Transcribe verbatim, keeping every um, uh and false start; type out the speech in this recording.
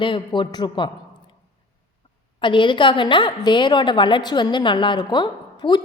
போட்டிருக்கோம். அது எதுக்காகனா வேரோட வளர்ச்சி வந்து நல்லாயிருக்கும். பூ.